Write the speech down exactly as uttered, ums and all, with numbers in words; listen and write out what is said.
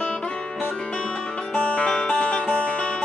(no speech)